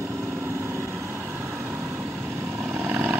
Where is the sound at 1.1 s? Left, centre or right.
Right.